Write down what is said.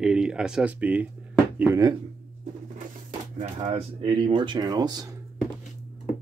80 SSB unit, and it has 80 more channels.